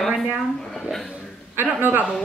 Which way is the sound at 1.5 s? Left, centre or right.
Right.